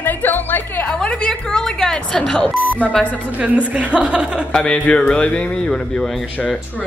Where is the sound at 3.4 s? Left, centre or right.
Right.